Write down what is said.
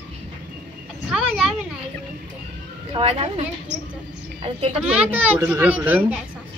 খাওয়া যাবে না এগুলো। খাওয়া যাবে না? আরে তেলটা ঢেলে মা তো একটুখানি তেল দেয়।